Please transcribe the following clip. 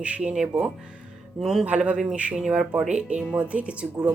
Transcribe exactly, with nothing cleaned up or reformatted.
মিশিয়ে নেব। নুন ভালোভাবে মিশিয়ে নেওয়ার পরে এর মধ্যে কিছু গুঁড়ো।